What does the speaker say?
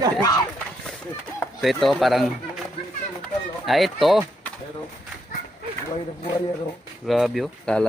So ito parang, ah, ito. Buhay na buhay ano. Grabe oh. Kala.